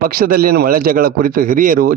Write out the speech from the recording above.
ಪಕ್ಷದಲ್ಲಿನ ಒಳಜಗಳ ಕುರಿತು ಹಿರಿಯರು.